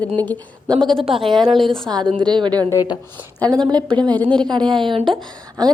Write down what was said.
ണ്ടെങ്കിൽ നമുക്കത് പറയാനുള്ളൊരു സ്വാതന്ത്ര്യം ഇവിടെ ഉണ്ട് കേട്ടോ. കാരണം നമ്മളെപ്പോഴും വരുന്നൊരു കടയായതുകൊണ്ട് അങ്ങനെ.